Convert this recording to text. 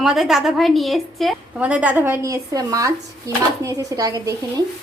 তোমাদের দাদাভাই নিয়ে এসছে, তোমাদের দাদাভাই নিয়ে এসছে মাছ। কি মাছ নিয়ে এসেছে সেটা আগে দেখে নিই।